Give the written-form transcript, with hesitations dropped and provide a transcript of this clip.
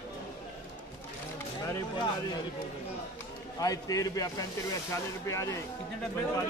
Mary पोला जी। आज 30 रुपया, 35 रुपया, 40 रुपया जी। कितने डब्बे?